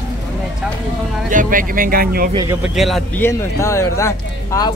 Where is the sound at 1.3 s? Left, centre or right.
Right.